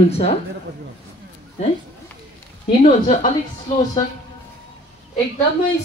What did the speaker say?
हुन्छ है, हिँड्नुहुन्छ अलिक स्लो छ, एकदमै।